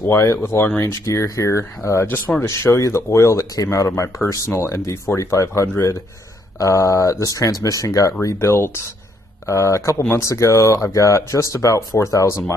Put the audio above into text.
Wyatt with Long Range Gear here. I just wanted to show you the oil that came out of my personal NV4500. This transmission got rebuilt a couple months ago. I've got just about 4,000 miles.